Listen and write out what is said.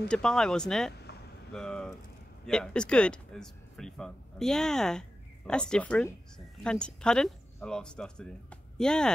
Dubai, wasn't it? Yeah. It was good. Yeah, it was pretty fun. I mean, Yeah, that's different. So, Pardon? A lot of stuff to do. Yeah.